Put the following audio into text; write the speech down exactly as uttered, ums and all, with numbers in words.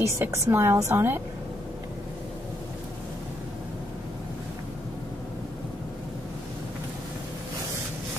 Six miles on it.